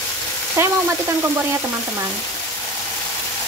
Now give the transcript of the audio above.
Saya mau matikan kompornya teman-teman.